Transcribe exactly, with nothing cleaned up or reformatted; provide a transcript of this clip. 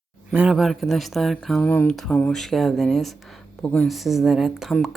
Merhaba arkadaşlar, kanalıma mutfağıma hoş geldiniz. Bugün sizlere tam